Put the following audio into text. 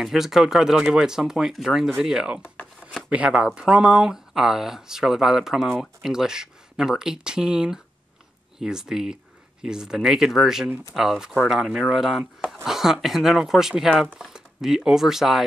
And here's a code card that I'll give away at some point during the video. We have our promo, Scarlet Violet promo, English number 18. He's the naked version of Koraidon and Miraidon. And then, of course, we have the oversized